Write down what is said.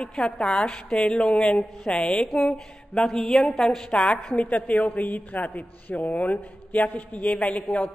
Darstellungen zeigen, variieren dann stark mit der Theorietradition, der sich die jeweiligen